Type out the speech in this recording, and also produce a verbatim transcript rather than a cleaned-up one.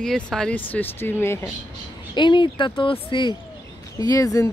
ये सारी सृष्टि में है। इन्हीं तत्वों से ये जिंदगी।